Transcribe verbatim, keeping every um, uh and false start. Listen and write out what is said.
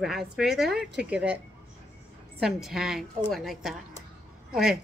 Raspberry there to give it some tang. Oh, I like that. Okay.